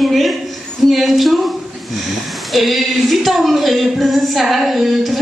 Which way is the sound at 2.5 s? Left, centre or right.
Centre.